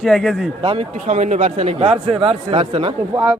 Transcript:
টাকা কেজি। দাম একটু সামান্য বাড়ছে নাকি? বাড়ছে বাড়ছে। বাড়ছে না?